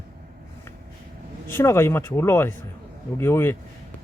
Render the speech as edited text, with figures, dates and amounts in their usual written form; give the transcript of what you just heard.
신화가 이마치 올라와 있어요. 여기.